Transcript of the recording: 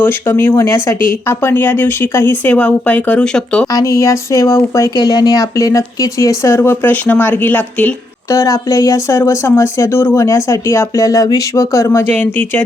दोष कमी होण्यासाठी आपण या दिवशी काही सेवा उपाय करू शकतो आणि या सेवा उपाय केल्याने आपले नक्कीच हे सर्व प्रश्न मार्गी लागतील. तर आपल्या या सर्व समस्या दूर होण्यासाठी आपल्याला विश्वकर्म जयंतीच्या.